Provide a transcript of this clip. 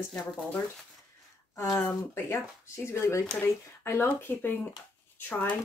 Just never bothered. But yeah, she's really, really pretty. I love trying